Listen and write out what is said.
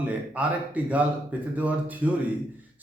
আর একটি গাল পেতে দেওয়ার থিওরি।